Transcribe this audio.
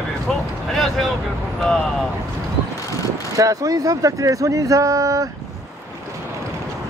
안녕하세요, 별포입니다. 자, 손인사 부탁드려요. 손인사.